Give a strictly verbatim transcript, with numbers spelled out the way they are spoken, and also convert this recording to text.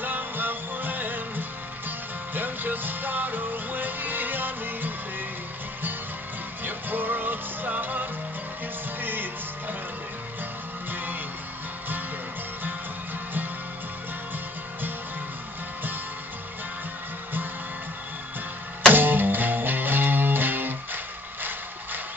Along, my friend, don't just start away uneasy. You poor old sod, you see it's only me.